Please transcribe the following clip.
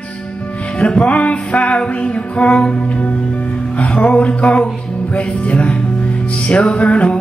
And a bonfire when you're cold. I hold a golden breath till I'm silver and old.